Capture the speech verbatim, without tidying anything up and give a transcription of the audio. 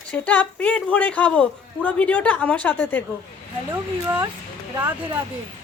সেটা পেট ভরে খাবো। পুরো ভিডিওটা আমার সাথে থেকো। Hello viewers, Radhe Radhe.